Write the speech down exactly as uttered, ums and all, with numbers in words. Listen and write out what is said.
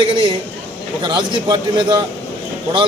కానీ ఒక రాజకీయ పార్టీ మీద కొడాలి.